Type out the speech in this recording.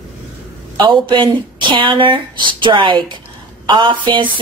Open counter strike offensive.